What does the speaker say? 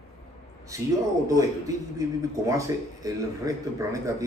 Si yo hago todo esto, como hace el resto del planeta.